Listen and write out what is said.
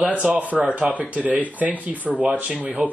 That's all for our topic today. Thank you for watching. We hope